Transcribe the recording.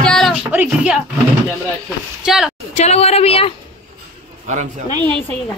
चलो, अरे गिर गया। चलो चलो गौरव भैया। आराम से। नहीं है, सही है।